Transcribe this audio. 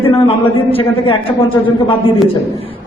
নামে মামলা দিয়ে সেখান থেকে 150 জনকে বাদ দিয়ে দিয়েছেন।